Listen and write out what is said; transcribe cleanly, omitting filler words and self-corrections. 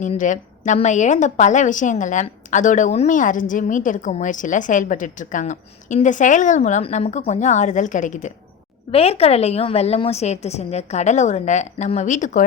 நின்று நம்ம இழந்த பல விஷயங்களை அதோட உண்மையை அறிஞ்சு மீட்டெடுக்கும் முயற்சியில் செயல்பட்டுட்டு இருக்காங்க. இந்த செயல்கள் மூலம் நமக்கு கொஞ்சம் ஆறுதல் கிடைக்குது. வேர்க்கடலையும் வெல்லமும் சேர்த்து செஞ்ச கடலை உருண்டை நம்ம வீட்டு.